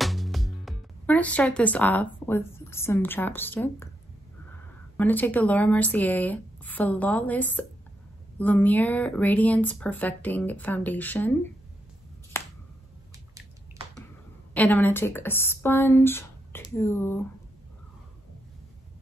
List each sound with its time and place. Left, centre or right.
0.0 s speech: centre
4.9 s speech: centre
12.3 s finger snapping: centre
14.5 s speech: centre